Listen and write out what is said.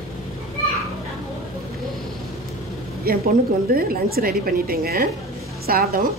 என் பொண்ணுக்கு வந்து lunch ready பண்ணிட்டேங்க. சாதம்.